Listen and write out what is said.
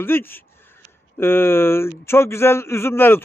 Geldik. Çok güzel üzümleri.